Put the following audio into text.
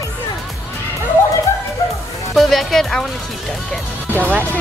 For the record, I want to keep Duncan. Go at